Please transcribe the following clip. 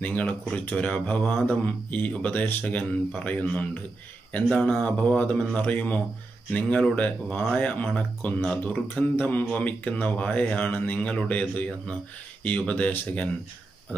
നിങ്ങളെക്കുറിച്ചൊരപവാദം ഈ ഉപദേശകൻ പറയുന്നുണ്ട്. എന്താണ് ആ അപവാദമെന്നറിയുമോ? നിങ്ങളുടെ വായ മണക്കുന്ന, ദുർഗന്ധം വമിക്കുന്ന വായയാണ് നിങ്ങളുടേത് എന്ന് ഈ ഉപദേശകൻ.